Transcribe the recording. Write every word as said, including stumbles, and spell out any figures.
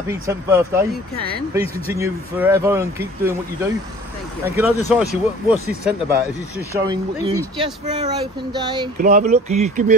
Happy tenth birthday. You can. Please continue forever and keep doing what you do. Thank you. And can I just ask you, what, what's this tent about? Is this just showing what you... This is just for our open day. Can I have a look? Can you give me